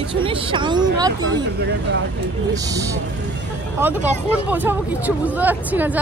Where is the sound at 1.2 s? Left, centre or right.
Right.